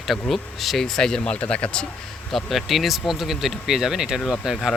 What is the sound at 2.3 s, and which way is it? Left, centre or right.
Speech, centre.